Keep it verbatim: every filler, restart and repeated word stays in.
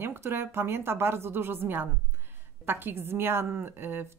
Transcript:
Które pamięta bardzo dużo zmian. Takich zmian w